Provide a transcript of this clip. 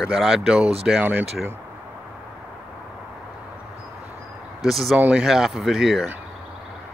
That I've dozed down into. This is only half of it here.